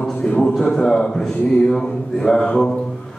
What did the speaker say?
El busto está presidido debajo.